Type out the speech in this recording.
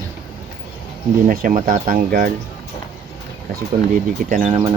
Hindi na siya matatanggal. Kasi kung didikitan na naman.